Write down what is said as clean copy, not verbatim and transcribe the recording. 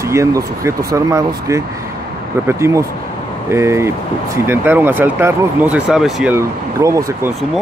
Siguiendo sujetos armados que, repetimos, intentaron asaltarlos. No se sabe si el robo se consumó.